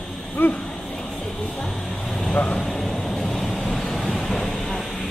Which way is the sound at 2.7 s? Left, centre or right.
Centre.